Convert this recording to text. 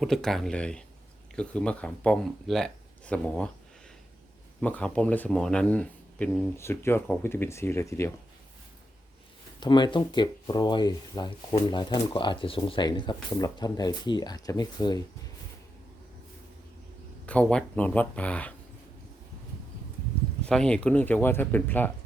พุทธกาลเลย ก็คือมะขามป้อมและสมอ มะขามป้อมและสมอนั้นเป็นสุดยอดของวิตามินซีเลยทีเดียว ทำไมต้องเก็บรอยหลายคนหลายท่านก็อาจจะสงสัยนะครับสำหรับท่านใดที่อาจจะไม่เคย เข้าวัดนอนวัดป่า สาเหตุก็เนื่องจากว่าถ้าเป็นพระ